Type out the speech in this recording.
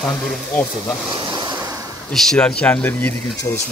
Durum ortada. İşçiler kendileri 7 gün çalışma.